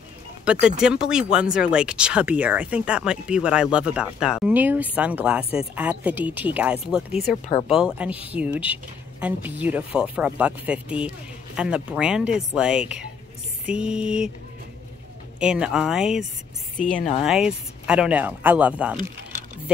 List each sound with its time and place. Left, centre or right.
0.5 s speech: centre
15.3 s speech: centre
16.9 s speech: left
17.2 s speech: centre